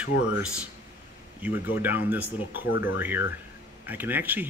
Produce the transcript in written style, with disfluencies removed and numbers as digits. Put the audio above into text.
Tours, you would go down this little corridor here. I can actually